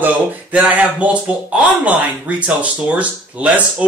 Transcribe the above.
Though, that I have multiple online retail stores, less.